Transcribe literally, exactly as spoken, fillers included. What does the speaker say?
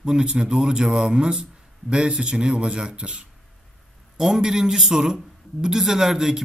Bunun için de doğru cevabımız B seçeneği olacaktır. on birinci soru. Bu dizelerdeki